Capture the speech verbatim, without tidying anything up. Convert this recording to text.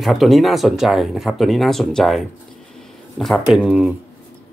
ครับตัวนี้น่าสนใจนะครับ ตัวนี้น่าสนใจ นะครับเป็น